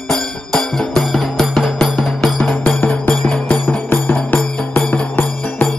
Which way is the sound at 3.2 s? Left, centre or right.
Centre.